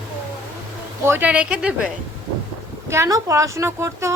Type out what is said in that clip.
বইটা রেখে দেবে? কেন পড়াশোনা করতে?